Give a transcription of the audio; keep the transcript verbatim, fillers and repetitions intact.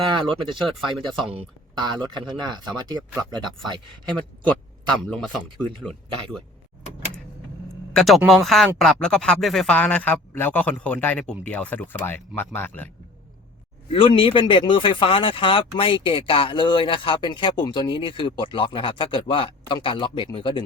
น้ารถมันจะเชิดไฟมันจะส่องตารถคันข้างหน้า สามารถที่จะปรับระดับไฟ ให้มันกดต่ำลงมาส่องที่พื้นถนนได้ด้วย กระจกมองข้างปรับแล้วก็พับด้วยไฟฟ้านะครับ แล้วก็control ได้ในปุ่มเดียวสะดวกสบายมาก ๆ เลย รุ่นนี้เป็นเบรกมือไฟฟ้านะครับ ไม่เกะกะเลยนะครับ เป็นแค่ปุ่มตัวนี้นี่คือปลดล็อกนะครับ ถ้าเกิดว่าต้องการล็อกเบรกมือก็ดึง